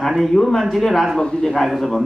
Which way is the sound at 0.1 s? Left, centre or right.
Centre.